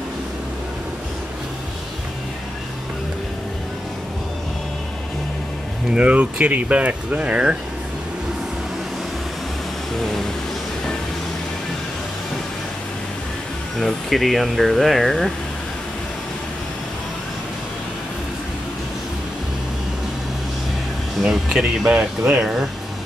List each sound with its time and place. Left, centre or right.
5.9 s speech: centre
13.7 s speech: centre
21.2 s speech: centre